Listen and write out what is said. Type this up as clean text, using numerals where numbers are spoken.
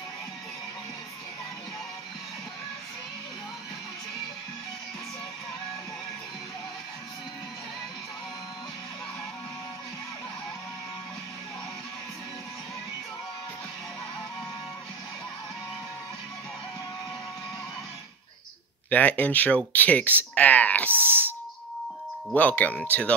That intro kicks ass. Welcome to the